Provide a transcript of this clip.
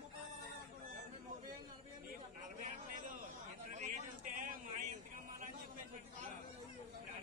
40 అంటలేదు, ఇంత రేటు ఉంటే మా ఎంతకు అమ్మాలని చెప్పేసి.